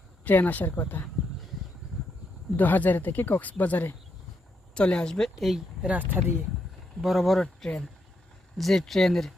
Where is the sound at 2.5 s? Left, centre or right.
Left.